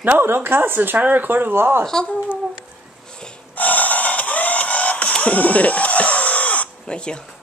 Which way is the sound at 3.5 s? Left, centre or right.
Left.